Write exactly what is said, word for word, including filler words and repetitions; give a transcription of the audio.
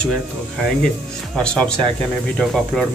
चुके हैं तो खाएंगे और शॉप से आके मैं वीडियो को अपलोड।